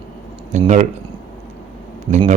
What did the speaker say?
നിങ്ങൾ.